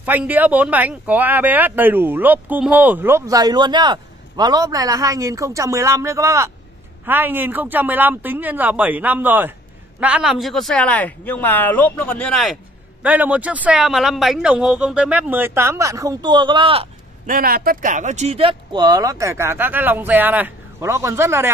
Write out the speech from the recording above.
Phanh đĩa 4 bánh, có ABS đầy đủ, lốp Kumho, lốp dày luôn nhá. Và lốp này là 2015 đấy các bác ạ. 2015 tính đến giờ 7 năm rồi. Đã nằm trên con xe này nhưng mà lốp nó còn như này. Đây là một chiếc xe mà lăn bánh đồng hồ công tơ mép 18 vạn không tua các bác ạ. Nên là tất cả các chi tiết của nó, kể cả các cái lòng rè này của nó còn rất là đẹp.